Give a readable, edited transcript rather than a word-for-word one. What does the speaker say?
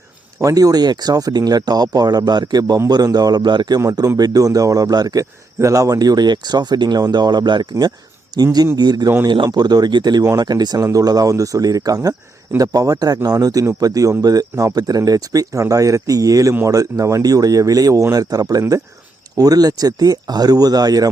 வண்டியுடைய extra ஃபிட்டிங்கில் top அவைலபிளாக இருக்குது, பம்பர் வந்து அவைலபிளாக இருக்குது மற்றும் பெட்டு வந்து அவைலபிளாக இருக்குது. இதெல்லாம் வண்டியுடைய எக்ஸ்ட்ரா ஃபிட்டிங்கில் வந்து அவைலபிளாக இருக்குங்க. இன்ஜின், கீர், கிரவுண்ட் எல்லாம் பொறுத்த வரைக்கும் தெளிவான கண்டிஷனில் வந்து உள்ளதாக வந்து சொல்லியிருக்காங்க. இந்த power track 439 42 HP 2007 model. இந்த வண்டியுடைய விலையை ஓனர் தரப்புலேருந்து 1,60,000.